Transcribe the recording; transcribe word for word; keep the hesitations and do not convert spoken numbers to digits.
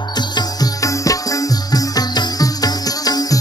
(no speech)